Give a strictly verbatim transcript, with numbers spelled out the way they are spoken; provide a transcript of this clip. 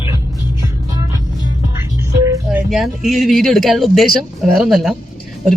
ഞാൻ ഈ ഒരു വീഡിയോ എടുക്കാനുള്ള ഉദ്ദേശം വേറൊന്നല്ല. ഒരു.